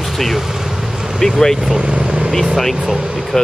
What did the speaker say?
To you. Be grateful, be thankful, because